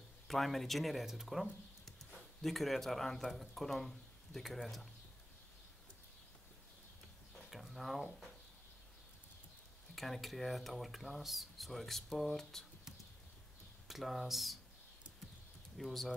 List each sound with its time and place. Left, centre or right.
0.3 s speech: centre
7.3 s speech: centre
9.9 s speech: centre
13.8 s speech: centre
15.8 s speech: centre